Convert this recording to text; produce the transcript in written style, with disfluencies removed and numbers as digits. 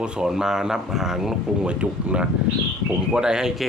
สอนมานับหางนกกรงหัวจุกนะ ผมก็ได้ให้แค่